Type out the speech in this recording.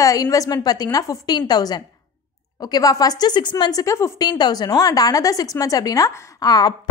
Investment பார்த்தீங்கன்னா 15,000, ஓகேவா? First 6 மந்த்ஸுக்கு 15,000-உம் and another 6 months அப்படின்னா அப்.